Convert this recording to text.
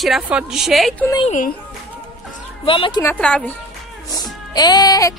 Tirar foto de jeito nenhum. Vamos aqui na trave. Eita!